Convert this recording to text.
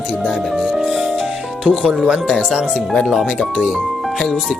ทีมได้แบบนี้ ทุกคนล้วนแต่สร้างสิ่งแวดล้อมให้กับตัวเอง ให้รู้สึก